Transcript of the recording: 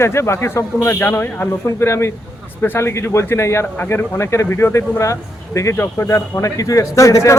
আছে, বাকি সব তোমরা জানোই। আর নতুন করে আমি স্পেশালি কিছু বলছি না, ইয়ার আগের অনেকের ভিডিওতেই তোমরা দেখেছো অক্ষয়দার অনেক কিছু এক্সপিরিয়েন্স।